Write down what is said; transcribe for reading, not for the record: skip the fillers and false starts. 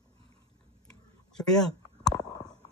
So yeah.